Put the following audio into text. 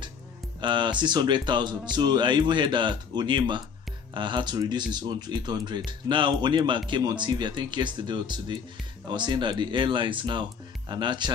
600,000. So I even heard that Onyema had to reduce his own to 800. Now Onyema came on TV, I think yesterday or today. I was saying that the airlines now are now